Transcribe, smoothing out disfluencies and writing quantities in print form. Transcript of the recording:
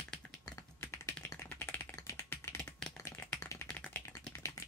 (no speech)